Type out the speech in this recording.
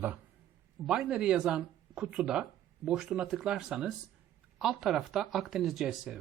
Binary yazan kutuda boşluğuna tıklarsanız alt tarafta Akdeniz CS.